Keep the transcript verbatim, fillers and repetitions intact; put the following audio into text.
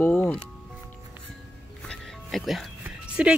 아이고야, 쓰레기.